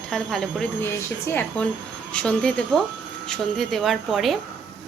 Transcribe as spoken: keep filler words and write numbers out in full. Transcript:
হাত ভালো করে ধুয়ে এসেছি। এখন সন্ধে দেব। সন্ধে দেওয়ার পরে।